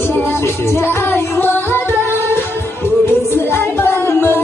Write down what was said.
谢谢。才爱我。不如只爱。